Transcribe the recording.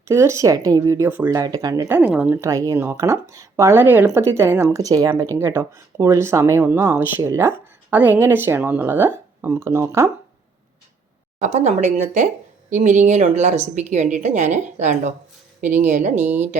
തീർച്ചയായിട്ടും ഈ വീഡിയോ ഫുള്ളായിട്ട് കണ്ടിട്ട് നിങ്ങളൊന്ന് ട്രൈ ചെയ്ത് നോക്കണം. വളരെ എളുപ്പത്തിൽ തന്നെ നമുക്ക് ചെയ്യാൻ പറ്റും കേട്ടോ. കൂടുതൽ സമയമൊന്നും ആവശ്യമില്ല. അതെങ്ങനെ ചെയ്യണമെന്നുള്ളത് നമുക്ക് നോക്കാം. അപ്പം നമ്മുടെ ഇന്നത്തെ ഈ മുരിങ്ങയിലുണ്ടുള്ള റെസിപ്പിക്ക് വേണ്ടിയിട്ട് ഞാൻ ഇതാണ്ടോ മുരിങ്ങയില നീറ്റായിട്ട്.